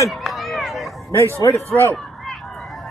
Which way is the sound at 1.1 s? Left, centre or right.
Left.